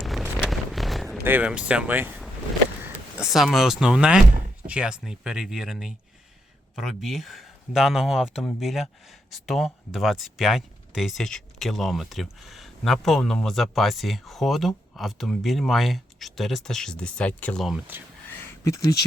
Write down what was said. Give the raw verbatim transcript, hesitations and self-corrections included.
Дивимося ми. Саме основне, чесний перевірений пробіг даного автомобіля сто двадцять п'ять тисяч кілометрів. На повному запасі ходу автомобіль має чотириста шістдесят кілометрів. Підключ...